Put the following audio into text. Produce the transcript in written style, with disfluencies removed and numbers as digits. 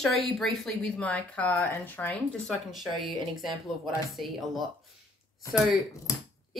Show you briefly with my car and train, just so I can show you an example of what I see a lot. So